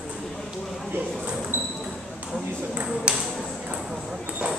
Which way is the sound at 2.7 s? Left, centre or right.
Right.